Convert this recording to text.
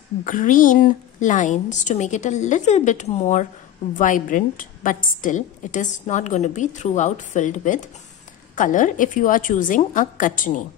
green lines to make it a little bit more vibrant, but still it is not going to be throughout filled with color if you are choosing a Katni.